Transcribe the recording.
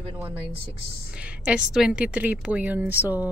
7196. S23 po yun. So,